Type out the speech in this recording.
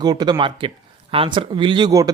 Go to the market? Answer, will you go to